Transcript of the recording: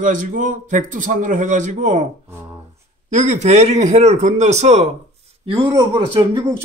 가지고 백두산으로 해가지고 여기 베링해를 건너서 유럽으로 저 미국.